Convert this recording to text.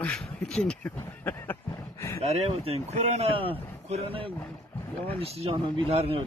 Darya votên korona, korona, yawan işti canım, bilar ne.